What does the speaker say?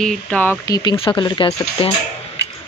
Dark T pink सा colour कह सकते हैं।